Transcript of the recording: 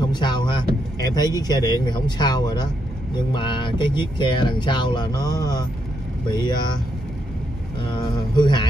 Không sao ha. Em thấy chiếc xe điện thì không sao rồi đó, nhưng mà cái chiếc xe đằng sau là nó bị hư hại.